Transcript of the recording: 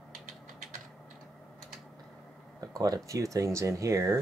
Got quite a few things in here.